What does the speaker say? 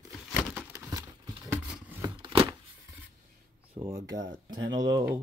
So I got 10 of those.